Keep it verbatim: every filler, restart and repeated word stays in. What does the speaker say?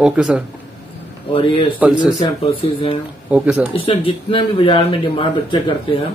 Okay sir. और ये pulses हैं, पल्सेस हैं। Okay sir. इसमें जितने भी बाजार में डिमांड बच्चे करते हैं।